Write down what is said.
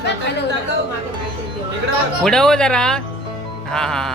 पुढं हो जरा. हा.